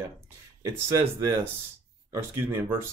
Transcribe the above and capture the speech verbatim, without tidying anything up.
It says this, or excuse me, in verse